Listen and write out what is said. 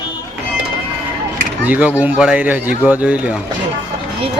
જીગો બૂમ પડાઈ રહ્યો, જીગો જોઈ લ્યો.